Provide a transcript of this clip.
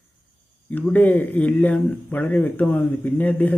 ഇവിടെ എല്ലാം വളരെ വ്യക്തമാകുന്നു. പിന്നെ അദ്ദേഹം.